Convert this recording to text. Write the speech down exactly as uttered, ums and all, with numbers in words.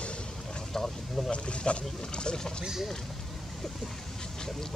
តនឹងអត់កាត់នេះទៅ។